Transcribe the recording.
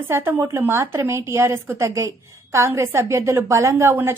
శాతం ఓట్లు మాత్రమే టీఆర్ఎస్ కు తగ్గాయి. కాంగ్రెస్ అభ్యర్థులు బలంగా ఉన్న